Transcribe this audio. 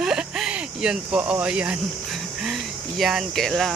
Yan po, oh, yan. Yan, kailangan.